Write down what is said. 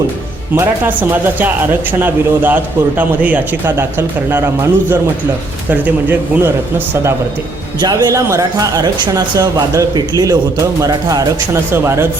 मराठा समाजाच्या आरक्षणाविरोधात कोर्टामध्ये याचिका दाखल करणारा माणूस जर म्हटलं तर ते म्हणजे गुणरत्न सदावर्ते. ज्यावेळेला मराठा आरक्षणाचं वादळ पेटलेलं होतं, मराठा आरक्षणाचं वारं.